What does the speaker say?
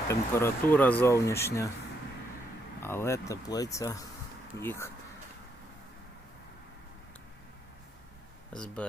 Температура зовнішня, але теплиця їх зберігає.